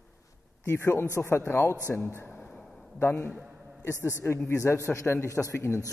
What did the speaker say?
Die für uns so vertraut sind, dann ist es irgendwie selbstverständlich, dass wir ihnen